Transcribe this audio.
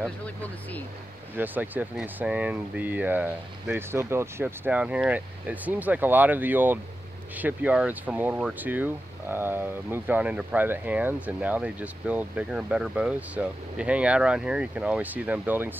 It was really cool to see. Just like Tiffany's saying, they still build ships down here. It seems like a lot of the old shipyards from World War II moved on into private hands, and now they just build bigger and better boats. So if you hang out around here, you can always see them building.